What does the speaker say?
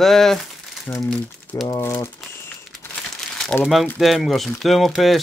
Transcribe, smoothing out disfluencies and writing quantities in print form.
There. Then we've got all the mounting, we've got some thermal paste.